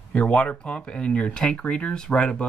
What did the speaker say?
Your water pump and your tank readers right above.